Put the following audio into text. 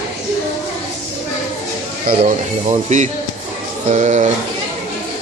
هذا هون احنا هون في.